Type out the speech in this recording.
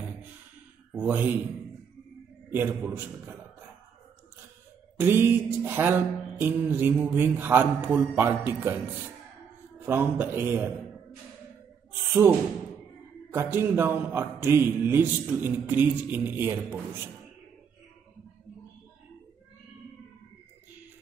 हैं, वही air pollution कहलाता है। Trees help in removing harmful particles from the air. So cutting down a tree leads to increase in air pollution.